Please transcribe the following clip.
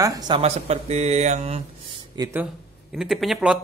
Sama seperti yang itu. Ini tipenya plot.